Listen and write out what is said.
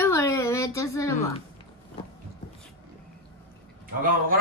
フリめっちゃするわ。あかん、わからん。